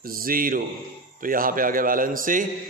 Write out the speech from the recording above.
0। तो यहाँ पे आ गया वैलेंसी।